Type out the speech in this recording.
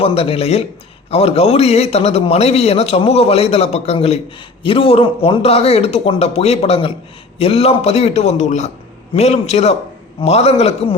வந்த நிலையில் அவர் கௌரியை தனது மனைவி என சமூக வலைதள பக்கங்களில் இருவரும் ஒன்றாக எடுத்துக்கொண்ட புகைப்படங்கள் எல்லாம் பதிவிட்டு வந்துள்ளார். மேலும் சில மாதங்களுக்கு.